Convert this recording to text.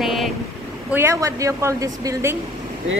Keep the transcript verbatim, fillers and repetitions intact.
Kuya, what do you call this building?